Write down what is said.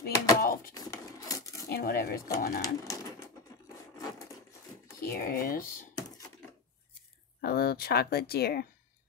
Be involved in whatever's going on. Here is a little chocolate deer.